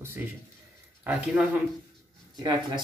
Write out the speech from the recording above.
Ou seja, aqui nós vamos tirar aqui as